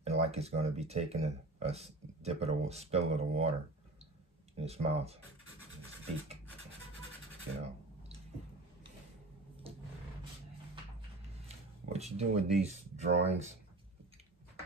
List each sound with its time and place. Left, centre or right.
0.0 s speech: centre
4.6 s speech: centre
11.4 s speech: centre